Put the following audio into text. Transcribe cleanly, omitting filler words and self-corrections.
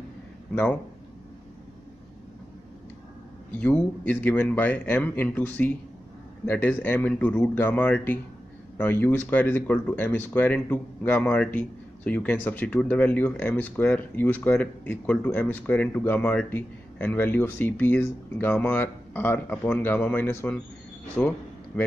Now U is given by M into C, that is M into root gamma RT. Now U square is equal to M square into gamma RT. So you can substitute the value of M square, U square equal to M square into gamma RT, and value of Cp is gamma R upon gamma minus 1. So